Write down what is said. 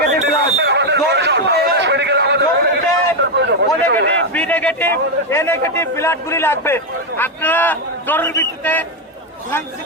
O negative, B negative, A negative ব্লাডগুলি লাগবে। আপনারা জরুরি ভিত্তিতে।